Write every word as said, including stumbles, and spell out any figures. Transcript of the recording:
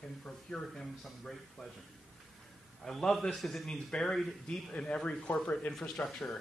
Can procure him some great pleasure. I love this because it means buried deep in every corporate infrastructure.